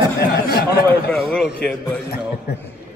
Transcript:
I don't know if I've ever been a little kid, but you know.